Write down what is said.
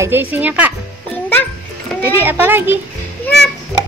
Aja isinya, Kak. Pintar. Jadi apa lagi? Lihat.